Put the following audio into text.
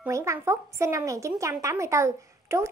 Nguyễn Văn Phúc, sinh năm 1984, trú.